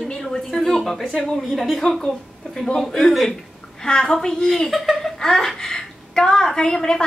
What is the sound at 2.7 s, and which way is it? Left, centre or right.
Speech, centre.